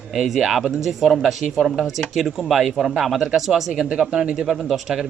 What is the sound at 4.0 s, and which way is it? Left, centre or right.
Speech, centre.